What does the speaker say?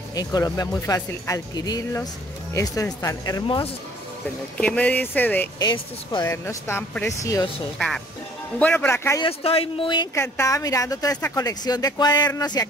En Colombia es muy fácil adquirirlos. Estos están hermosos. Bueno, ¿qué me dice de estos cuadernos tan preciosos? Bueno, por acá yo estoy muy encantada mirando toda esta colección de cuadernos y